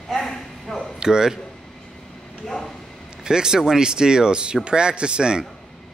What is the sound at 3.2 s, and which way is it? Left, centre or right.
Speech, centre.